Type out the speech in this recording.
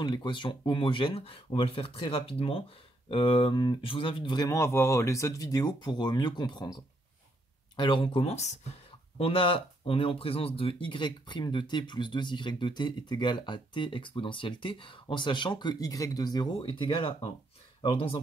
De l'équation homogène. On va le faire très rapidement. Je vous invite vraiment à voir les autres vidéos pour mieux comprendre. Alors on commence. On est en présence de y' de t plus 2y de t est égal à t exponentielle t, en sachant que y de 0 est égal à 1. Alors dans un